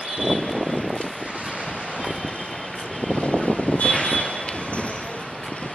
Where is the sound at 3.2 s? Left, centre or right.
Left.